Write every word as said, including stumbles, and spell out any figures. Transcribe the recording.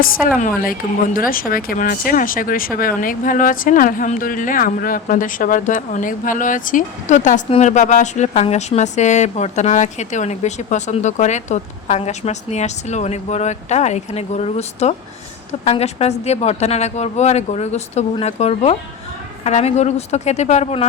আসসালামু আলাইকুম বন্ধুরা, সবাই কেমন আছেন? আশা করি সবাই অনেক ভালো আছেন। আলহামদুলিল্লাহ, আমরা আপনাদের সবার দোয়ায় অনেক ভালো আছি। তো তাসনিমের বাবা আসলে পাঙ্গাস মাছের ভর্তা নাড়া খেতে অনেক বেশি পছন্দ করে। তো পাঙ্গাস মাছ নিয়ে আসছিল অনেক বড় একটা, আর এখানে গরুর গোস্ত। তো পাঙ্গাস মাছ দিয়ে ভর্তা নাড়া করব আর গরুর গোস্ত ভুনা করব। আর আমি গরুর গোস্ত খেতে পারবো না।